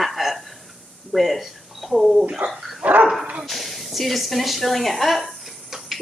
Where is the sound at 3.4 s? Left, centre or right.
Centre.